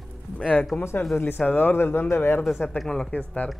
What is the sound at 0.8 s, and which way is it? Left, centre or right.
Speech, left.